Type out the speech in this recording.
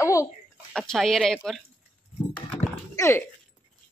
वो अच्छा ये रहा एक और।